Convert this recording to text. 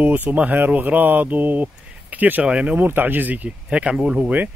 ومهر واغراض وكثير شغلات، يعني أمور تعجيزية هيك عم بيقول هو.